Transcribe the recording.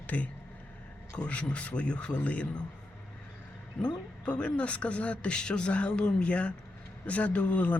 Кожну свою хвилину. Ну, повинна сказати, що загалом я задоволена.